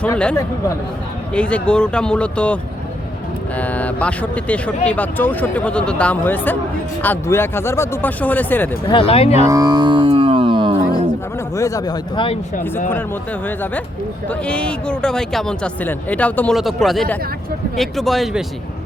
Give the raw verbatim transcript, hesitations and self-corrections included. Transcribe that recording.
শুনলেন, এই যে গরুটা মূলত বাষট্টি তেষট্টি বা চৌষট্টি পর্যন্ত দাম হয়েছে, আর দুই এক হাজার বা দু পাঁচশো হলে ছেড়ে দেবে। হ্যাঁ, লাইনে আছে। তার মানে হয়ে যাবে হয়তো হ্যাঁ, ইনশাআল্লাহ। কিছুক্ষণের মধ্যে হয়ে যাবে। তো এই গরুটা ভাই কেমন চাচ্ছিলেন? এটাও তো মূলত ক্রস, এটা একটু বয়স বেশি।